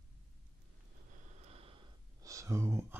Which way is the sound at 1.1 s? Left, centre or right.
Right.